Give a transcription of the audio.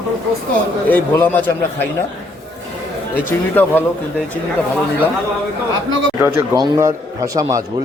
এই ভোলা মাছ আমরা খাই না। এই চিংড়িটাও ভালো, কিন্তু এই চিংড়িটা ভালো নিলাম। এটা হচ্ছে গঙ্গার ভাসা মাছ।